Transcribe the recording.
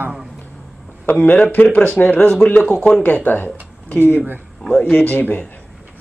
अब मेरा फिर प्रश्न है, रसगुल्ले को कौन कहता है कि ये जीभ है?